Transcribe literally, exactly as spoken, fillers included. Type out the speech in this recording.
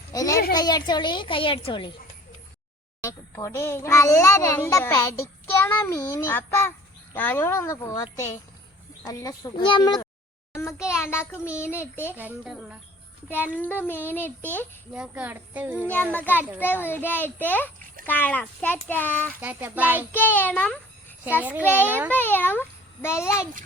എല്ലാവരും കൈയടിച്ചോളി, കൈയടിച്ചോളി. പൊടി. നല്ല രണ്ട് പഠിക്കണ മീന്. അപ്പ ഞാനോടൊന്ന് പോവത്തെ, നല്ല സുഖം. നമ്മള് നമുക്ക് രണ്ടാൾക്ക് മീൻ ഇട്ട്. രണ്ടെണ്ണം. രണ്ട് മീൻ ഇട്ടി. ഞങ്ങൾക്ക് അടുത്ത നമുക്ക് അടുത്ത വീഡിയോ ആയിട്ട് കാണാം. ടാറ്റാ. ടാറ്റ, ബൈ. ലൈക്ക് ചെയ്യണം, സബ്സ്ക്രൈബ് ചെയ്യണം, ബെൽ.